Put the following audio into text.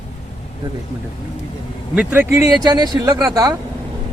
एक मिनिट. मित्रकिडी याच्याने शिल्लक राहता.